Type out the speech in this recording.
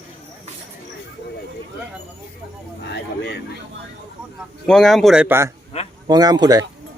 ไปพ่อแม่ งัวงามผู้ใดป๋า งัวงามผู้ใด